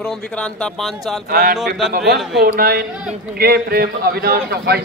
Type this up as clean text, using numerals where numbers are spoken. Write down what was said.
From Vikranta Panchal from Northern Railway. 149 K Prem Avinash of.